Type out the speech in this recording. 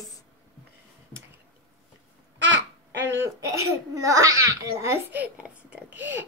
I mean, not Atlas. That's a dog.